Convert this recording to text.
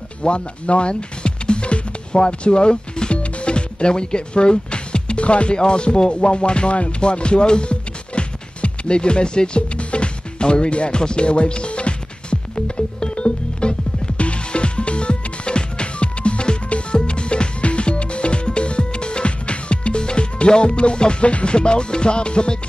19520. And then when you get through, kindly ask for 119520. Leave your message and we read it out across the airwaves. Yo, Blue, I think it's about the time to mix.